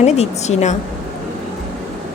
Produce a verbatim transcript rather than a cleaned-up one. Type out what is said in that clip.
দিচ্ছি না।